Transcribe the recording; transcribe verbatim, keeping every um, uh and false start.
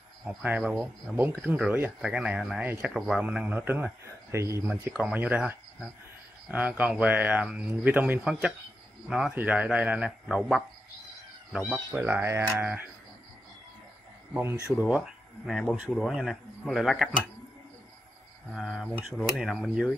Một hai ba bốn, bốn cái trứng rưỡi à. Tại cái này hồi nãy chắc là vợ mình ăn nửa trứng rồi, thì mình chỉ còn bao nhiêu đây thôi. Đó. À, còn về um, vitamin khoáng chất nó thì đây đây là nè, đậu bắp, đậu bắp với lại à, bông su đũa nè, bông su đũa nha nè, với lại lá cách nè. À, bông su đũa thì nằm bên dưới.